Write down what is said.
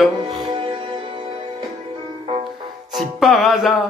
Si par hasard.